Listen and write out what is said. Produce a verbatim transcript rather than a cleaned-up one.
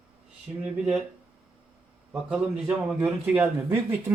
Şimdi bir de bakalım diyeceğim ama görüntü gelmiyor. Büyük bir ihtimal.